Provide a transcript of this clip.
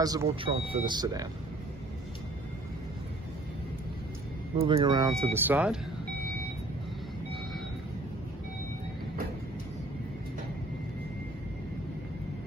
Sizable trunk for the sedan. Moving around to the side.